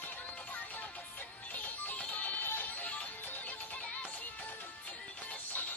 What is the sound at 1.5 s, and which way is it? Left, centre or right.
Music, left.